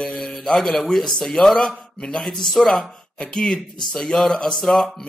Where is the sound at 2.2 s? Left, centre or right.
Centre.